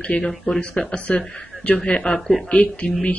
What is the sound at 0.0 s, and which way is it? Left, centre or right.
A man's voice, left.